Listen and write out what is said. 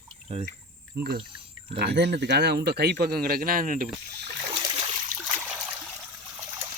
அது. இங்க அது என்னத்துக்கு? அதான் உண்ட கை பக்கம் கிடக்கு, நான் நின்று.